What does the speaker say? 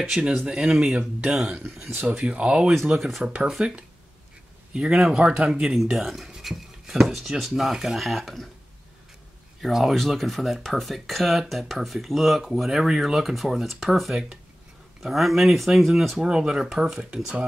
Perfection is the enemy of done. And so if you're always looking for perfect, you're going to have a hard time getting done because it's just not going to happen. You're always looking for that perfect cut, that perfect look, whatever you're looking for that's perfect. There aren't many things in this world that are perfect. And so